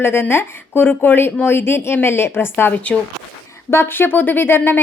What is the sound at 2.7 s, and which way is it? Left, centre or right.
Speech, left.